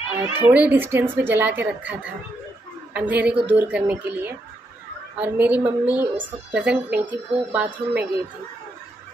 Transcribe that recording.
थोड़े डिस्टेंस पे जला के रखा था अंधेरे को दूर करने के लिए। और मेरी मम्मी उस वक्त प्रेजेंट नहीं थी, वो बाथरूम में गई थी।